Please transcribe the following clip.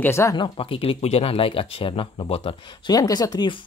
Guys, no, paki-click po dyan na like at share, no, na button. So yan guys, 3